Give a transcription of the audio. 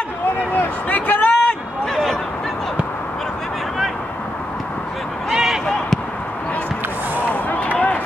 Make a run!